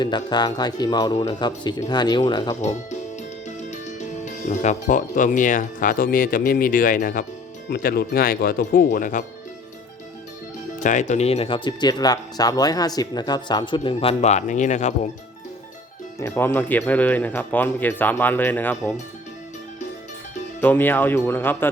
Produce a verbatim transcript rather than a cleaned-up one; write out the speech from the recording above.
ดักทางค่ายขี้เมาดูนะครับ สี่จุดห้า นิ้วนะครับผม นะครับเพราะตัวเมียขาตัวเมียจะไม่มีเดือยนะครับ มันจะหลุดง่ายกว่าตัวผู้นะครับ ใช้ตัวนี้นะครับ สิบเจ็ด หลัก สามร้อยห้าสิบ นะครับ สามชุด หนึ่งพัน บาทอย่างนี้นะครับผม เนี่ยพร้อมมาเก็บให้เลยนะครับ พร้อมมาเก็บ สามอันเลยนะครับผม ตัวเมียเอาอยู่นะครับถ้า